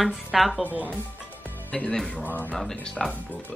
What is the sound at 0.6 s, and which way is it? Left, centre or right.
Speech, right.